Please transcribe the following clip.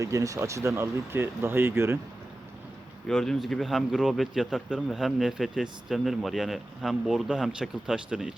Geniş açıdan alayım ki daha iyi görün. Gördüğünüz gibi hem grobet yataklarım ve hem NFT sistemlerim var. Yani hem boruda hem çakıl taşlarının.